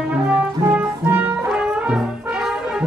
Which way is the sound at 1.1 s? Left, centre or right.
Centre.